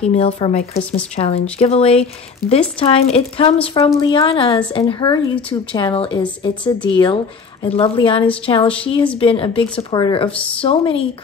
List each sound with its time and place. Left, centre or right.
0.0 s a woman's voice: left